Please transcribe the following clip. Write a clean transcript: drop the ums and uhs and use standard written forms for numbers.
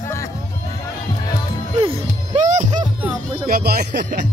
Gabay.